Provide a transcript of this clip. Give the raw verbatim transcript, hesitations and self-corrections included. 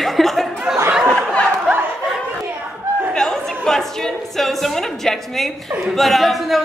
That was a question, so someone object me. But um,